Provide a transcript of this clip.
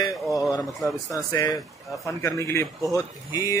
और मतलब इस तरह से फ़न करने के लिए बहुत ही।